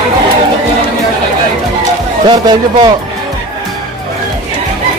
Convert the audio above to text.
Sir, thank you po.